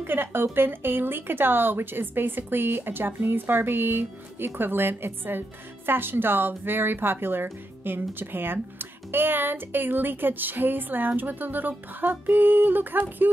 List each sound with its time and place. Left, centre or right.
0.0 s speech: right